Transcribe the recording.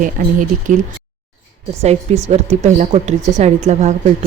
आणि हे देखील. तर साईड पीसवरती पहिला कोटरीच्या साडीतला भाग पलटून.